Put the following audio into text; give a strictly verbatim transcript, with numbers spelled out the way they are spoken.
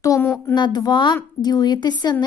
Тому на два ділитися не